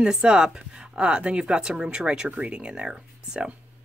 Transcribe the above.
This up, then you've got some room to write your greeting in there. So.